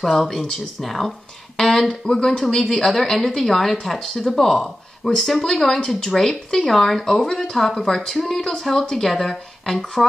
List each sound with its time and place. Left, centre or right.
0.2 s speech: centre
2.0 s speech: centre